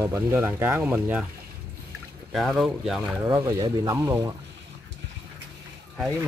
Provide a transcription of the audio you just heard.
Bệnh cho đàn cá của mình nha. Cá đó dạo này nó rất là dễ bị nấm luôn á. Thấy.